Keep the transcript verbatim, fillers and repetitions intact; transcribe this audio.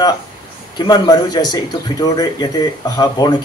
কিমান মানুহ যাইছে এইটো ভিতৰতে ইয়াতে অহা বৰ্ণ।